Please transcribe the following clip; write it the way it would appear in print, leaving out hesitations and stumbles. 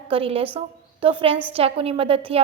કરી લેશું. તો ફ્રેન્ડ્સ, ચાકુની મદદથી.